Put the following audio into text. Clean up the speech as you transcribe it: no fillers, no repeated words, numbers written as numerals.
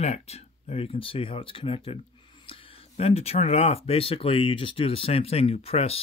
Connect. There you can see how it's connected. Then to turn it off, basically you just do the same thing. You press